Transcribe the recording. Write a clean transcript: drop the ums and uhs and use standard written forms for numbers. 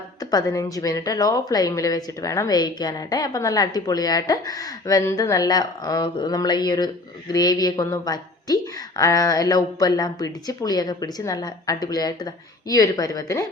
10-15 minute low ഫ്ലെയിമിൽ വെച്ചിട്ട് വേണം വേവിക്കാനായിട്ട്. അപ്പം നല്ല അടിപൊളിയായിട്ട് വെന്ത് നല്ല നമ്മൾ ഈ ഒരു ഗ്രേവിയൊക്കെ ഒന്ന് വറ്റി എല്ലാം ഉപ്പെല്ലാം പിടിച്ച് പുളിയൊക്കെ പിടിച്ച് നല്ല അടിപൊളിയായിട്ട് ഈ ഒരു പരുവത്തിന്.